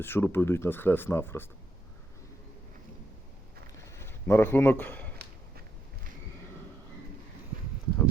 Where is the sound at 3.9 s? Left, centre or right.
Left.